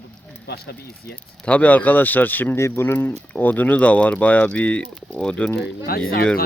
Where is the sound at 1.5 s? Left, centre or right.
Left.